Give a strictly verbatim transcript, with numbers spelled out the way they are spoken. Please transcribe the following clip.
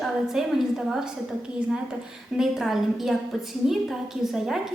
Але цей мені здавався такий, знаєте, нейтральним і як по ціні, так і за якість.